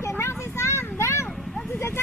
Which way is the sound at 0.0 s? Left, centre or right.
Left.